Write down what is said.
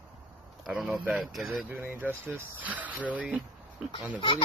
I don't know if that does it do any justice, really, on the video.